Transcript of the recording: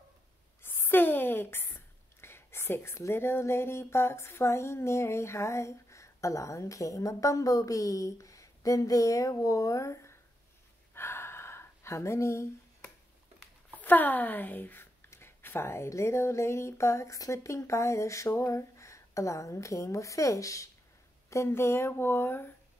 Six. Six little ladybugs flying near a hive. Along came a bumblebee. Then there were how many? Five. Five little ladybugs slipping by the shore. Along came a fish. Then there were